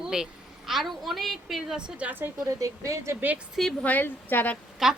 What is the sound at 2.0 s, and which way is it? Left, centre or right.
Speech, centre.